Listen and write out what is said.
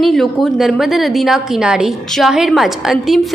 લોકો નર્મદા નદીના કિનારે જાહેરમાં જ અંતિમ.